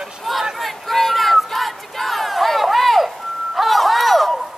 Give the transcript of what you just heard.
Corporate greed has got to go! Ho, ho! Ho, ho!